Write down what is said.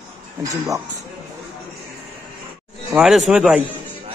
Punching box हमारे सुमित भाई।